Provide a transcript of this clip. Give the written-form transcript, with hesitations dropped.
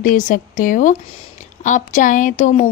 दे सकते हो। आप चाहें तो।